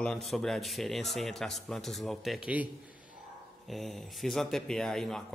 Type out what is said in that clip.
Falando sobre a diferença entre as plantas Low-Tech aí, fiz uma TPA aí no